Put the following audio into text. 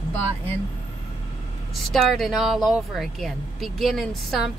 Button, starting all over again, beginning something.